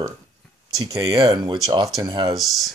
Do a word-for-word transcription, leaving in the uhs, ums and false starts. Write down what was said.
T K N, which often has